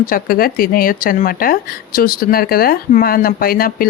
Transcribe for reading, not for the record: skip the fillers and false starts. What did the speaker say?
చక్కగా తినేయొచ్చు అనమాట. చూస్తున్నారు కదా, మన పైనాపిల్.